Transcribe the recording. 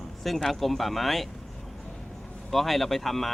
ซึ่งทางกรมป่าไม้ ก็ให้เราไปทำมา